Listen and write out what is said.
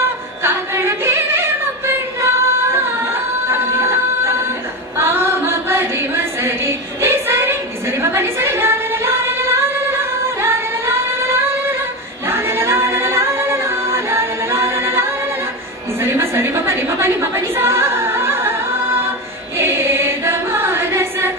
കാക്കണം ദേവേ മുക്കണ്ണ. പാമ പരിമ സരി നി സരി നി സരി മ പനി സരി ലാ ലാ ലാ ലാ ലാ ലാ ലാ ലാ ലാ ലാ ലാ ലാ ലാ ലാ ലാ ലാ ലാ ലാ ലാ ലാ നി സരി മ സരി മ പരി മ പനി മ പനി സാ. ഏത മാനസ.